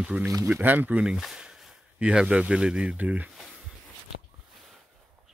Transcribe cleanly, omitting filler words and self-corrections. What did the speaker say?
Pruning. With hand pruning, you have the ability to